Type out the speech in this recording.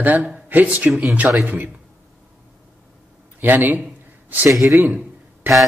Heç kim inkar etməyib. Yəni, sehirin